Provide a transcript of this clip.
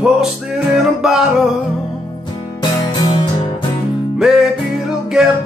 Post it in a bottle. Maybe it'll get